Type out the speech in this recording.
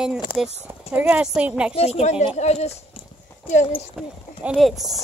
They're gonna sleep next weekend in it. This week. And it's.